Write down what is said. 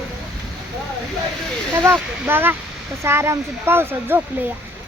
हे बघ, बघा कसं आरामशीर पावसात झोपलं या.